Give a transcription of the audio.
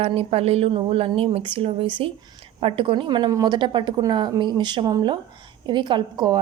అన్ని పల్లీలు నువ్వులు అన్నీ మిక్సీలో వేసి పట్టుకొని మనం మొదట పట్టుకున్న మిశ్రమంలో ఇవి కలుపుకోవాలి.